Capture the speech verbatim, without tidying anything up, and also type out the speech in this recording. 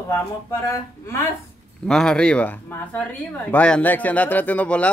Vamos para más. Más arriba. Más arriba. Vaya, Nexi, anda, tráete unos volados.